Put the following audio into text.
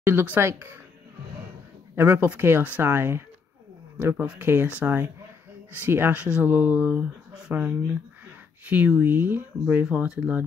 It looks like a rip of KSI. A rip of KSI. See Ash is a little friend. Huey, brave-hearted lad.